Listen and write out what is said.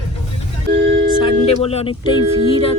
Sunday বলে অনেকটাই ভিড়।